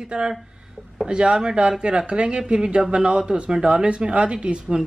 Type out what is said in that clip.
इसी तरह जार में डाल के रख लेंगे, फिर भी जब बनाओ तो उसमें डालो। इसमें आधी टीस्पून।